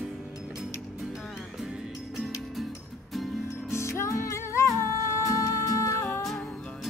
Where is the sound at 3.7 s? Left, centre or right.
Left.